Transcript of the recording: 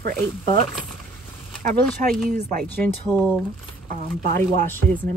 For $8. I really try to use like gentle body washes and